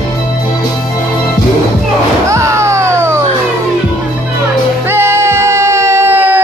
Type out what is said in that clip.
Oh!